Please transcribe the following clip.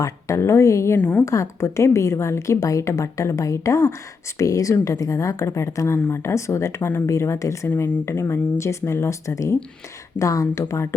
బట్టల్లో వేయను, కాకపోతే బీరువాలకి బయట బట్టలు బయట స్పేస్ ఉంటుంది కదా, అక్కడ పెడతాను అనమాట. సో that మనం బీరువా తెరిచిన వెంటనే మంచి స్మెల్ వస్తుంది. దాంతోపాటు.